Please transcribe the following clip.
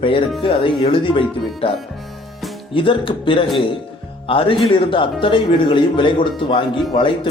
பெயருக்கு அதை எழுதி வைத்து விட்டார். இதற்கு பிறகு அருகில் இருந்த அத்தனை வீடுகளையும் விலை கொடுத்து வாங்கி வளைத்து.